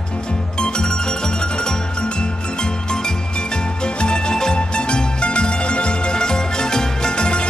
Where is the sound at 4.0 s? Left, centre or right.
Left.